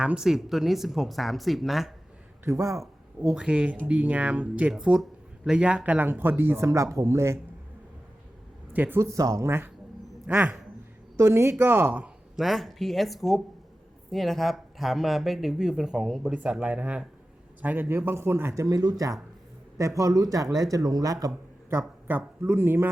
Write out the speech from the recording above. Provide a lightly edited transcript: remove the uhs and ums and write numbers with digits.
30 ตัวนี้ 16 30 นะ ถือว่าโอเคดีงาม 7 ฟุต ระยะกำลังพอดีสำหรับผมเลย 7 ฟุต 2 นะ อ่ะ ตัวนี้ก็นะ PS Group นี่นะครับ ถามมา Black Devil เป็นของบริษัทอะไรนะฮะ ใช้กันเยอะบางคนอาจจะไม่รู้จัก แต่พอรู้จักแล้วจะหลงรักกับรุ่นนี้มาก